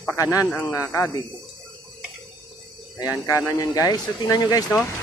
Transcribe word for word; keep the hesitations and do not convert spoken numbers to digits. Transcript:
Pakanan ang uh, kabig. Ayan, kanan yan guys. So tingnan nyo guys, no?